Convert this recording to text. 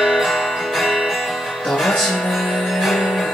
떨어지는.